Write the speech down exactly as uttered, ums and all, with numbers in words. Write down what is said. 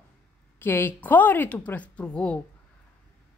Και η κόρη του Πρωθυπουργού.